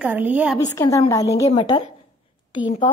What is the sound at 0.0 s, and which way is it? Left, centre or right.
Speech, centre.